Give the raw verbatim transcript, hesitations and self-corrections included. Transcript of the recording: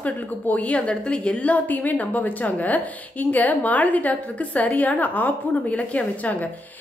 ஹாஸ்பிட்டலுக்கு போய் அந்த இடத்துல எல்லாத்தையுமே நம்ப வச்சாங்க. இங்க மாலதி டாக்டருக்கு சரியான ஆப்பும் நம்ம இலக்கியா வச்சாங்க.